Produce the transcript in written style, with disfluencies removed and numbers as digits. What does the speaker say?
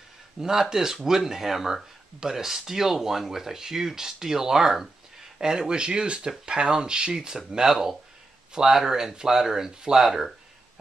Not this wooden hammer, but a steel one with a huge steel arm. And it was used to pound sheets of metal flatter and flatter and flatter.